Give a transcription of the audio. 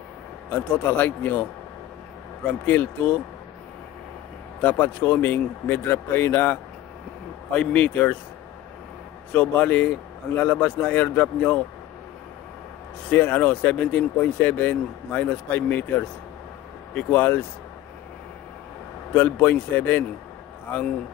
Ang total height nyo from keel to top hatch coaming, may drop kayo na 5 meters. So bali, ang lalabas na airdrop nyo, 17.7 minus 5 meters equals 12.7 ang